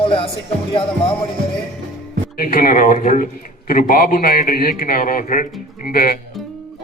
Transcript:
அசைக்க முடியாத மாமனிதரே. இயக்குனர் அவர்கள், திரு பாபு நாயுடு இயக்குனர் அவர்கள் இந்த.